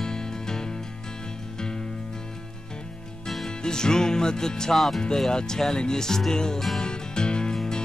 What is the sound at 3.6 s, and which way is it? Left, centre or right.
Music, left.